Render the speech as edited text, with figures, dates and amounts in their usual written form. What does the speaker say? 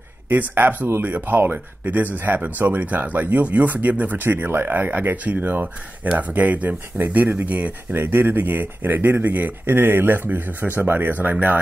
It's absolutely appalling that this has happened so many times. Like, you'll forgive them for cheating. You're like, I got cheated on and I forgave them, and they did it again, and they did it again, and they did it again, and then they left me for somebody else, and I'm now